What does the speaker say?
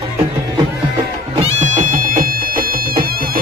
(no speech)